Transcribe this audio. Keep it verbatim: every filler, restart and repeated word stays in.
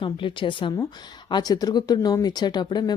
Complete చేసాము. ఆ చిత్రగుప్తుడు నోము ఇచ్చేటప్పుడే మేము.